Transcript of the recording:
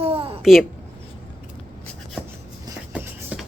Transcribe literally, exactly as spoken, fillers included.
Beep.